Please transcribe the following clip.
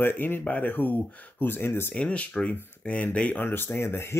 But anybody who's in this industry and they understand the